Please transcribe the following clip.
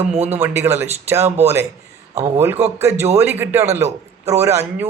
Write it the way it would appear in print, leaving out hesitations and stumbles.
3 വണ്ടികളല്ല, ഇഷ്ടം പോലെ. അപ്പോൾ ഓൽക്കൊക്കെ ജോലി കിട്ടുകയാണല്ലോ. ഇത്ര ഒരു 500.